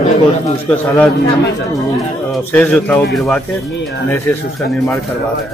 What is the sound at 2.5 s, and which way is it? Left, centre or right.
Speech, centre.